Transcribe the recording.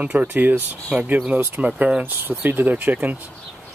Tortillas. I've given those to my parents to feed to their chickens.